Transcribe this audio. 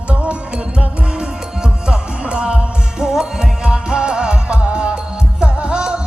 น้องคืนนั้น สุขสำราญพบในงานผ้าป่า สา